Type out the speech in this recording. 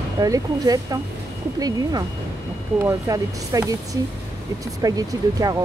Les courgettes, hein, coupe légumes, donc pour faire des petits spaghettis de carottes.